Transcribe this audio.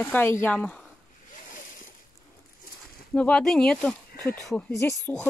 Такая яма. Но воды нету. Тьфу-тьфу. Здесь сухо.